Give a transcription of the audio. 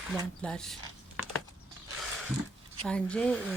Sukulentler. Bence.